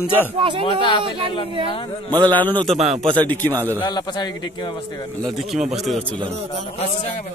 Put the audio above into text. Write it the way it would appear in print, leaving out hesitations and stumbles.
हुन्छ, मलाई लानु न त पछाडि डिक्कीमा हालेर। ल पछाडि डिक्कीमा बस्दै गर्नु। ल डिक्कीमा बस्दै गर्छु। ल।